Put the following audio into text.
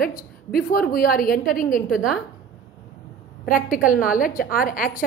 Before we are entering into the practical knowledge or action.